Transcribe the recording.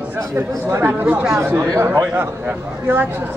The Booster Rapids Travel. Oh, yeah. You'll actually